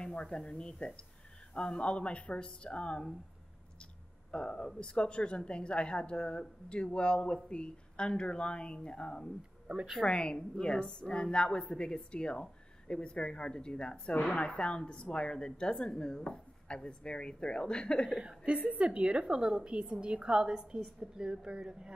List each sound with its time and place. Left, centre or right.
0.0 s a woman's voice: centre
4.3 s a woman's voice: centre
9.7 s speech: centre
10.0 s a woman's voice: centre
18.2 s a woman's voice: right